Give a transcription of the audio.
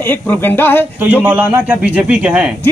एक प्रोपेगेंडा है। तो ये मौलाना क्या बीजेपी के हैं? जी।